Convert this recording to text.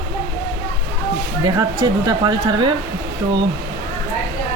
দেখাচ্ছে 2টা 5-এ ছাড়বে। তো।